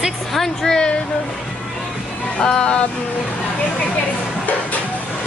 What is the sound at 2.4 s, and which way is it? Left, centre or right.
Music, centre.